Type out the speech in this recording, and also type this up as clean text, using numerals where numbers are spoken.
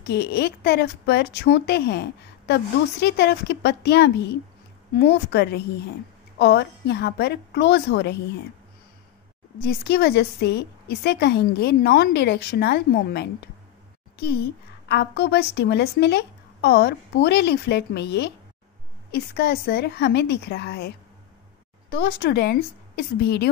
के एक तरफ पर छूते हैं तब दूसरी तरफ की पत्तियां भी मूव कर रही हैं और यहाँ पर क्लोज हो रही हैं, जिसकी वजह से इसे कहेंगे non directional movement. कि आपको बस स्टिमुलस मिले और पूरे लीफलेट में ये इसका असर हमें दिख रहा है। तो स्टूडेंट्स, इस वीडियो।